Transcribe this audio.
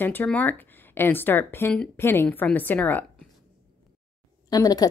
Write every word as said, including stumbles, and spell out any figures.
Center mark and start pin, pinning from the center up. I'm gonna cut